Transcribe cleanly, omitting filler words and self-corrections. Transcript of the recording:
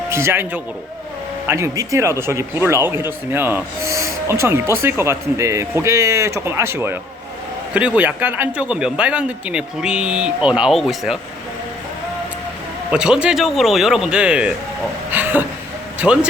디자인적으로. 아니면 밑에라도 저기 불을 나오게 해줬으면 엄청 이뻤을 것 같은데 그게 조금 아쉬워요. 그리고 약간 안쪽은 면발광 느낌의 불이 나오고 있어요. 뭐 전체적으로 여러분들 전체.